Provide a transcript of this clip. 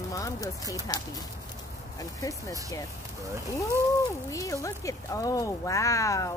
Mom goes Tape Happy on Christmas gift. Right. Ooh, wee, look at, oh, wow.